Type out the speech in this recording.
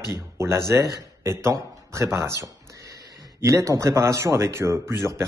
Au laser est en préparation. Il est en préparation avec plusieurs personnes.